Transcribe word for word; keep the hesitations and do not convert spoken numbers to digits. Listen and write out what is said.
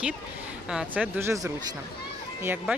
Це дуже зручно. Як бачите,